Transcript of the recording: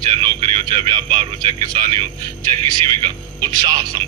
चाहे नौकरी हो, चाहे व्यापार हो, चाहे किसानी हो, चाहे किसी भी का उत्साह।